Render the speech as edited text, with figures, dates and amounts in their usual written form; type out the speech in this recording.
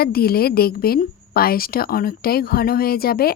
দিলে দেখবেন পায়েসটা অনেকটাই ঘন হয়ে যাবে।